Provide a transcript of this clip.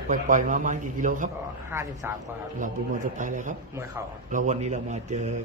ปล่อยๆมาประมาณกี่กิโลครับ ก็53กว่าครับ เราเป็นมวยสไตล์อะไรครับ มวยเข่าครับ เราวันนี้เรามาเจอ